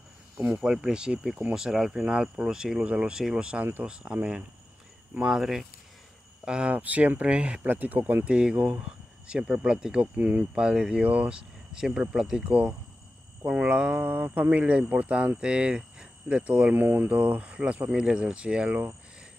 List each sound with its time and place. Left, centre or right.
0.4 s speech: centre
12.4 s speech: centre
13.4 s cricket: right
13.7 s speech: centre
14.0 s speech: right
16.8 s speech: right
17.1 s speech: centre